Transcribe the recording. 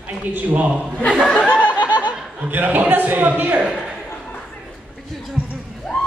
I hate you all. Hate Well, get up on us from up stage. here.